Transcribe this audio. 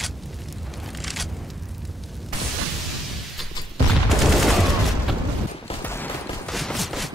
(no speech)